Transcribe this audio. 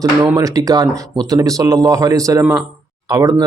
നോമ്പനുഷ്ഠിക്കാൻ മുത്തുനബി സല്ലല്ലാഹു അലൈഹി വസല്ലമ അവിടുന്ന്.